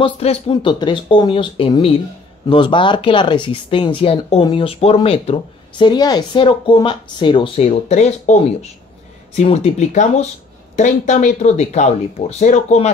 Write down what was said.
3.3 ohmios en 1000 nos va a dar que la resistencia en ohmios por metro sería de 0,003 ohmios. Si multiplicamos 30 metros de cable por 0,003